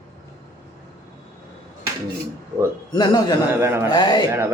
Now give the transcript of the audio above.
ம், போதும். இன்னும் கொஞ்சம். வேணாம் வேணாம். ஏய். வேணாம்.